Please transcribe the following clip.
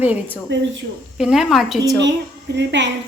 വേവിച്ചു. വേവിച്ചു. പിന്നെ മാറ്റി വെച്ചു. പിന്നെ പാൻ.